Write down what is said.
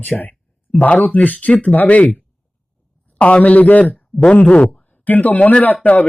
ভারত নিশ্চিতভাবেই আওয়ামী লীগের বন্ধু, কিন্তু মনে রাখতে হবে।